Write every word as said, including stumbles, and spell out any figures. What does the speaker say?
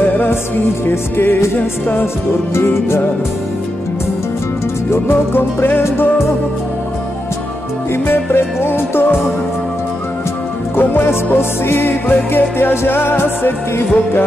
Finges que ya estás dormida. Yo no comprendo y me pregunto cómo es posible que te hayas equivocado.